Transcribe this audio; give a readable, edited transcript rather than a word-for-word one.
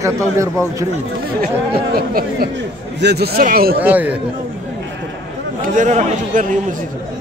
عطوني 24. زاد في السرعة. كي دايرة رحمه القرن يوم الزيتون.